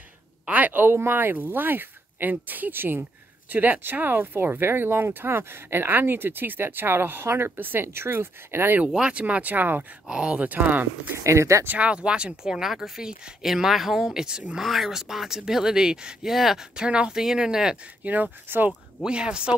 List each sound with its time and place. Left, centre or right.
0.5 s a sound: right
0.8 s speech: right
8.8 s speech: centre
9.2 s speech: right
10.0 s speech: centre
10.4 s speech: right
11.2 s speech: right
11.8 s speech: right
14.6 s speech: centre
16.3 s speech: centre
18.0 s speech: right
19.0 s speech: centre